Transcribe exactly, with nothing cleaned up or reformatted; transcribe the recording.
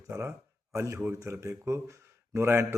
ಅಲ್ಲಿ ಹೋಗಿ ತರಬೇಕು. ನೂರ ಎಂಟು.